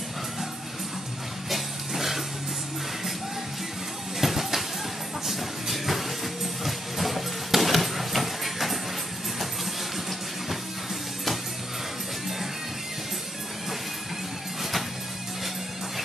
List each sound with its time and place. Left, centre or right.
1.5 s music: centre
4.2 s music: centre